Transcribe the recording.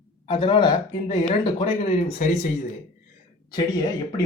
அதனால் இந்த இரண்டு குறைகளையும் சரி செய்து செடியை எப்படி